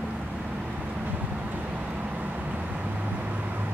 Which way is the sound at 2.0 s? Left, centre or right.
Right.